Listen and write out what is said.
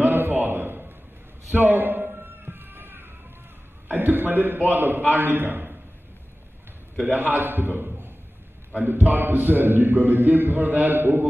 Not a father. So I took my little bottle of arnica to the hospital. And the doctor said, "You're going to give her that over